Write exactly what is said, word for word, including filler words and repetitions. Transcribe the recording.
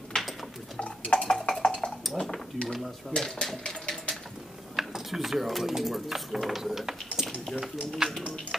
What? Do you win last round? Yeah. Two zero, I'll let you work the score over there.